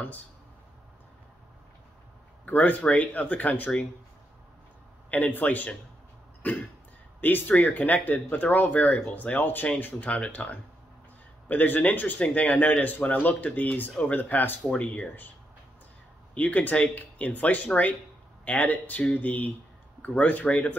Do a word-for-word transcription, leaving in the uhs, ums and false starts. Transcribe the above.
Growth rate of the country, and inflation. These three are connected, but they're all variables. They all change from time to time. But there's an interesting thing I noticed when I looked at these over the past forty years. You can take inflation rate, add it to the growth rate of the